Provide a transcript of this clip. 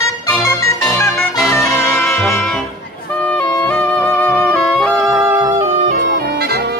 (no speech)